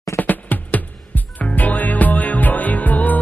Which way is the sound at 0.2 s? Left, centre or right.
Left.